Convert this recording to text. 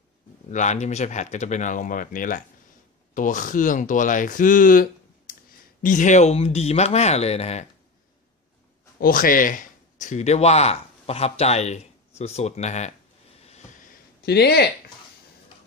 ร้านที่ไม่ใช่แพดก็จะเป็นอารมณ์แบบนี้แหละ ตัวเครื่องตัวอะไรคือ detail มันดีมาก ๆ เลยนะฮะ โอเค ถือได้ว่าประทับใจสุด ๆ นะฮะ ทีนี้